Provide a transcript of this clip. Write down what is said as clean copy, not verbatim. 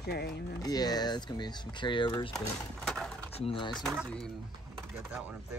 And then Yeah, it's gonna be some carryovers, but some nice ones. You can get that one up there.